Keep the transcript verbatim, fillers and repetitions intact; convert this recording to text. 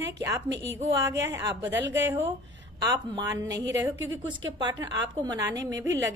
कि आप में ईगो आ गया है, आप बदल गए हो, आप मान नहीं रहे हो, क्योंकि कुछ के पार्टनर आपको मनाने में भी लगे।